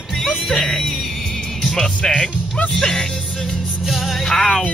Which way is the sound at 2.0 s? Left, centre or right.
Centre.